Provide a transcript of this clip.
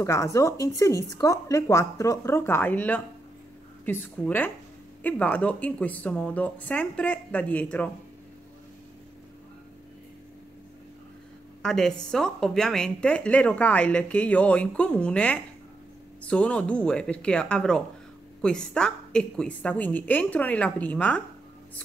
Caso inserisco le 4 rocaille più scure e vado in questo modo, sempre da dietro. Adesso ovviamente le rocaille che io ho in comune sono due, perché avrò questa e questa, quindi entro nella prima.